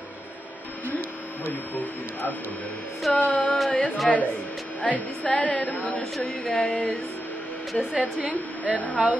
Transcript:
What are you posting? So yes guys, I decided I'm gonna show you guys the setting and how.